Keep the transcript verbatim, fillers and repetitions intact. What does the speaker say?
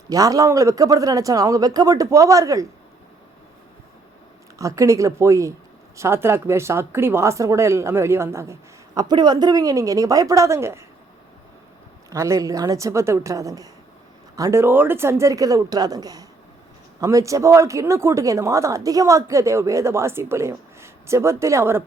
யாரெல்லாம் அவங்களை வெக்கப்படுத்த நினைச்சாங்க, அவங்க வெக்கப்பட்டு போவார்கள். அக்கினிக்குள்ள போய் சாத்ராக் மேஷாக் அக்கினி வாசனை கூட எல்லாமே வெளியே வந்தாங்க. அப்படி வந்துடுவீங்க நீங்கள். நீங்கள் பயப்படாதங்க. அல்ல இல்லை, ஆனால் ஜெபத்தை விட்டுறாதங்க. ஆண்டவரோடு சஞ்சரிக்கிறதை விட்டுறாதங்க. நம்ம ஜெப வாழ்க்கை இன்னும் கூட்டுங்க. இந்த மாதம் அதிகமாக்க தேவ வேத வாசிப்புலையும் ஜெபத்திலையும் அவரை.